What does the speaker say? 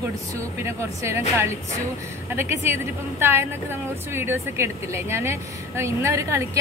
കുടിച്ചു, പിന്നെ കുറച്ച് നേരം കളിച്ചു, അതൊക്കെ ചെയ്തിട്ട് ഇപ്പം താഴെ നിന്നൊക്കെ നമ്മൾ കുറച്ച് വീഡിയോസൊക്കെ എടുത്തില്ലേ. ഞാൻ ഇന്നവർ കളിക്കാൻ.